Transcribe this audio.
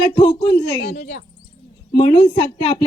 ठोकून जाईल. म्हणून सांगते आपल्या.